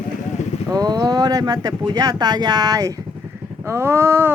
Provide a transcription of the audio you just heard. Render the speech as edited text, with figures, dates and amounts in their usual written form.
โอ้ได้มาแต่ปู่ย่าตายาย โอ้